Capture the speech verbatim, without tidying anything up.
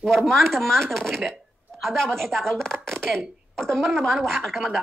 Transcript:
War maanta maanta weliba haddaabad xitaa qaldeen, horta marnaba anigu xaqa kama.